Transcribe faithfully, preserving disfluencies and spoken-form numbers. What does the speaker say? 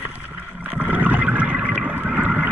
(no speech)